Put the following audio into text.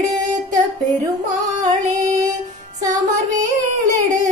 எடுத்த பெருமாளே, சமர்வேளெடுத்த.